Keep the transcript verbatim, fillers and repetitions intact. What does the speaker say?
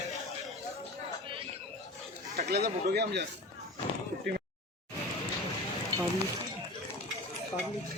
टकल्याचा photo घ्या आमच्या.